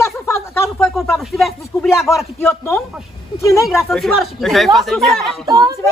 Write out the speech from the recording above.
Essa casa foi comprada, se tivesse descobrir agora que tinha outro dono, não tinha nem graça. Vamos embora, Chiquinho. Eu já ia fazer minha mala.